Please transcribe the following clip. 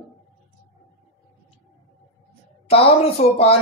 ताम्र सोपान।